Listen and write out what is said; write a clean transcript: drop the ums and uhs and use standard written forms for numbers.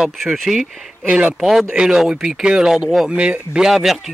Ceci, et la prendre et le repiquer à l'endroit, mais bien vertical.